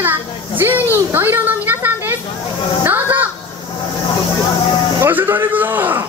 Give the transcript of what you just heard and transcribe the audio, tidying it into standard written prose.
は10人十色の皆さんです。どうぞ。足取り行くぞ。